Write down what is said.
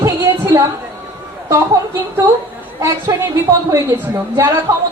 গিয়েছিলাম, তখন কিন্তু এক শ্রেণীর বিপদ হয়ে গেছিল। যারা ক্ষমতা।